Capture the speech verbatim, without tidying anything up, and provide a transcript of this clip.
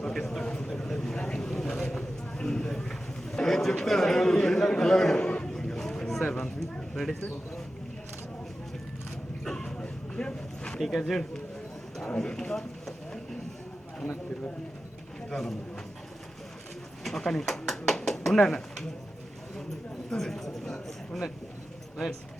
ఏం చెప్తారు అదే అలాగే. Sir, one ready sir. టీకా చూడు. అన్న, తిరుపతి. ఒక్క నిమిషం ఉండండి, ఉండండి. రైట్.